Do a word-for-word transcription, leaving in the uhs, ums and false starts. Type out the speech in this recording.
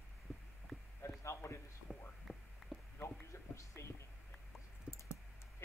That is not what it is for. You don't use it for saving things.